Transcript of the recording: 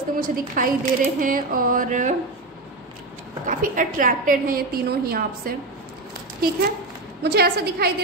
तो मुझे दिखाई दे रहे हैं और काफ़ी अट्रैक्टेड हैं ये तीनों ही आपसे, ठीक है। मुझे ऐसा दिखाई दे।